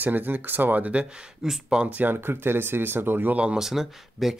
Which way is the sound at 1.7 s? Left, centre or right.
Right.